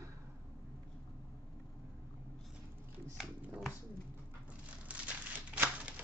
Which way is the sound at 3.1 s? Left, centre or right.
Centre.